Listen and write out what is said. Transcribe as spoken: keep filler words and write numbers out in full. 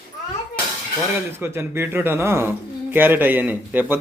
కూరగాయలు తీసుకొచ్చాను, బీట్రూట్ అను క్యారెట్ అయ్యని రేపు.